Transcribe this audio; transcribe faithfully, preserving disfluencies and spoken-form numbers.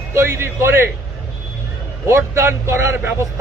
তৈরি করে ভোটদান করার ব্যবস্থা।